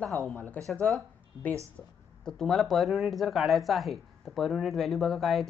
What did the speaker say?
10 ओम आलं. कशाचं? बेसचं. तर तुम्हाला पर युनिट जर काढायचं आहे तर per unit value बघा काय आहे.